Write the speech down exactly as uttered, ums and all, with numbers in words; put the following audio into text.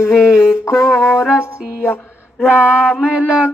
वेखो Russia Ram.